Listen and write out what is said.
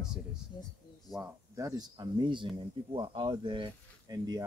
Cedis. Yes, please. Wow, that is amazing. And people are out there and they are.